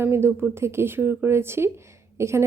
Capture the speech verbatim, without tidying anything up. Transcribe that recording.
আমি দুপুর থেকেই শুরু করেছি। এখানে।